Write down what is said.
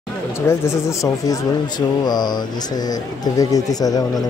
So guys, this is the Sophie's World जो जिसे दिव्य कीर्ति sir है उन्होंने।